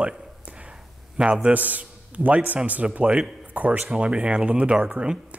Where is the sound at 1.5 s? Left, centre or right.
Right.